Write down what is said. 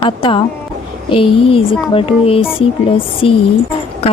आता AE is equal to AC plus CE.